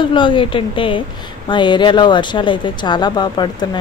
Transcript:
Vlog ఏంటంటే మా ఏరియాలో వర్షాలు అయితే చాలా బాగా పడుతున్నాయి.